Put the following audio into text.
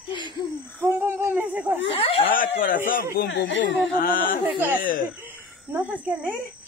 Pum, pum, pum, ese corazón. Ah, corazón, pum, pum, pum. Ah, sí. No, pues qué alegre.